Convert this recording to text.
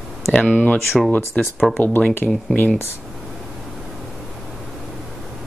And not sure what's this purple blinking means.